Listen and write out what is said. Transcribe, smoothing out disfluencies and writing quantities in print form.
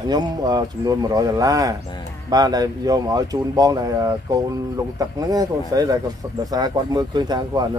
ខ្ញុំចំនួន100ដុល្លារបាទដែលយកមកឲ្យជូនបងដែលកូនលងទឹកហ្នឹងកូនស្រីដែលដោយសារគាត់មើលឃើញថាគាត់។